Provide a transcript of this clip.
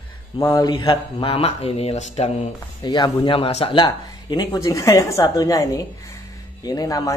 Melihat mama ini sedang, ini ambunya masak. Lah, ini kucing saya satunya ini. Ini namanya.